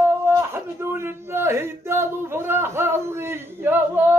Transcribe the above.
Lḥemdu lillah, idda d ufraḥ aẓɣiya.